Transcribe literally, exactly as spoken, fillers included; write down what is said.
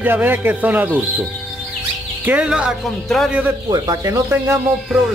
Ya vea que son adultos. Que es lo al contrario después, para que no tengamos problemas.